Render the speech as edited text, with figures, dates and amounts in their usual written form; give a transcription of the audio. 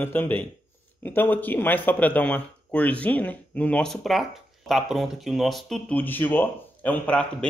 Também. Então aqui, mais só para dar uma corzinha, né, no nosso prato. Tá pronto aqui o nosso tutu de jiló. É um prato bem